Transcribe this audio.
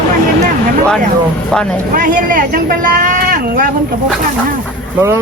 มาเฮ็ดน้ำให้มัน ป้อนอยู่ป้อนเลย มาเฮ็ดแล้วจังไปล้าง ว่าเพิ่นก็บ่ฟังเฮา บ่